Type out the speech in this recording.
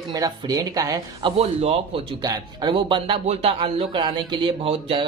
मेरा फ्रेंड का है, अब वो लॉक हो चुका है और वो बंदा बोलता अनलॉक कराने के लिए बहुत